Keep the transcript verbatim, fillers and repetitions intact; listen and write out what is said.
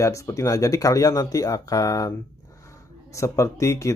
Seperti nah, jadi kalian nanti akan seperti kita.